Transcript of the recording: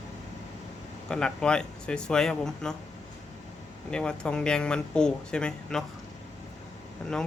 ก็หลักร้อยสวยๆครับผมเนาะ เรียกว่าทองแดงมันปูใช่ไหมเนาะ น้อง